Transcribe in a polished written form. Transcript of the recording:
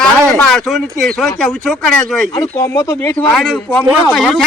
1200 ને 1300 1400 કરે જ હોય છે. અને કોમમાં તો બેઠ અને કોમમાં કશું.